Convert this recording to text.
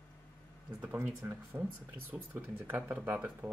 Из дополнительных функций присутствует индикатор даты в